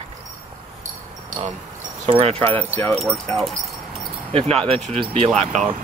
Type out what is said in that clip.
So we're going to try that and see how it works out. If not, then she'll just be a lap dog.